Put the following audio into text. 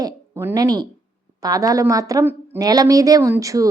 ఉండని, పాదాలు మాత్రం నేల మీదే ఉంచు.